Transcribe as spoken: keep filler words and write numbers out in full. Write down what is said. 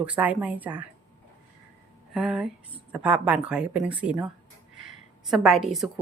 ลูกชายใหม่จ้า เฮ้ยสภาพบ้านข่อยก็เป็นจั่งซี้เนาะ สำบายดีสุขุ